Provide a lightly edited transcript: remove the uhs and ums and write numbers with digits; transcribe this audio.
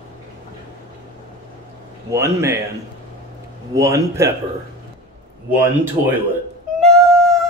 One man, one pepper, one toilet. No!